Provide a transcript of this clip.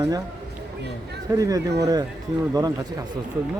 아니야? 예. 세림웨딩홀에 진우로 너랑 같이 갔었었나?